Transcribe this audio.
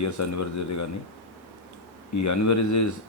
Years anniversary కానీ, ఈ అనివర్సరీస్.